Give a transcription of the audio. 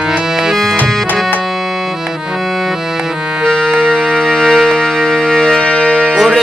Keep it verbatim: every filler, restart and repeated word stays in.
ওরে।